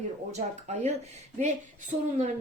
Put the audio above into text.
Bir Ocak ayı ve sorunlarını.